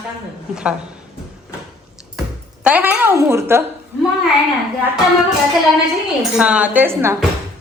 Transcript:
खा ताई, आहे ना हो मुहूर्त? मग आहे ना, आता मग आता लग्नाची नाही. हा, तेच ना.